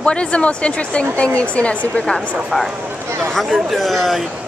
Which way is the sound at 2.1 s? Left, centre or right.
Centre.